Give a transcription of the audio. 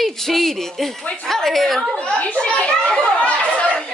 She cheated. How the hell? You should get.